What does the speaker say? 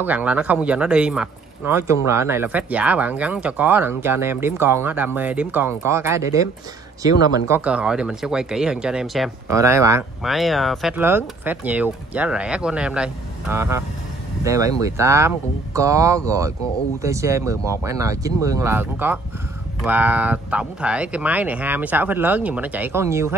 Rằng là nó không bao giờ nó đi mạch. Nói chung là cái này là phét giả bạn gắn cho có đặng cho anh em điếm con á, đam mê điếm con có cái để điếm. Xíu nữa mình có cơ hội thì mình sẽ quay kỹ hơn cho anh em xem. Rồi đây bạn, máy phét lớn, phét nhiều, giá rẻ của anh em đây. D718 cũng có, rồi con UTC 11N90L cũng có. Và tổng thể cái máy này 26 phét lớn nhưng mà nó chạy có nhiêu phét.